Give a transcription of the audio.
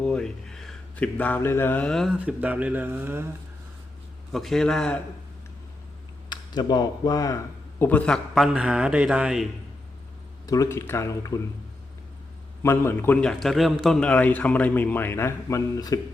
10 ดาบเลยเหรอ10 ดาบเลยเหรอ โอเคละ จะบอกว่าอุปสรรคปัญหาใดๆ ธุรกิจการลงทุน มันเหมือนคนอยากจะเริ่มต้นอะไรทำอะไรใหม่ๆนะ มัน10